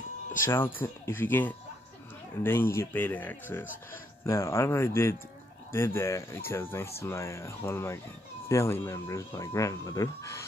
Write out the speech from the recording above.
Shao Kahn, if you get, and then you get beta access. Now, I already did that because thanks to my one of my family members, my grandmother.